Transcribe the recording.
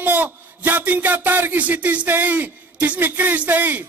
Για την κατάργηση της ΔΕΗ, της μικρής ΔΕΗ.